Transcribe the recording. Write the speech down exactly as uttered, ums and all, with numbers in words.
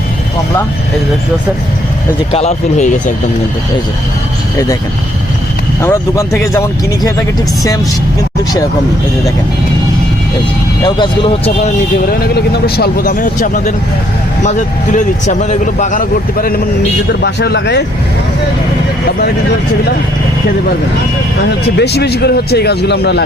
কমলা, এই যে দেখতে পাচ্ছেন, এই যে কালারফুল হয়ে গেছে একদম কিন্তু। এই যে এই দেখেন, আমরা দোকান থেকে যেমন কিনে খেয়ে থাকি ঠিক সেম কিন্তু সেরকমই। এই যে দেখেন, এই যে এই গাছগুলো হচ্ছে আপনারা নিতে পারবেন। এগুলো কিন্তু আমরা স্বল্প দামে হচ্ছে আপনাদের মাঝে তুলে দিচ্ছি। আপনারা এগুলো বাগানও করতে পারেন এবং নিজেদের বাসায় লাগায় আপনারা কিন্তু হচ্ছে এগুলো খেতে পারবেন। তাই হচ্ছে বেশি বেশি করে হচ্ছে এই গাছগুলো আমরা।